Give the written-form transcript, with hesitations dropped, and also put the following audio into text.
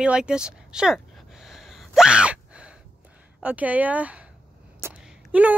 Like this? Sure. Okay, you know